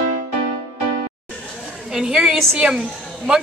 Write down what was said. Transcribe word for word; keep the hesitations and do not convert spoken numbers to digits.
And here you see a monkey.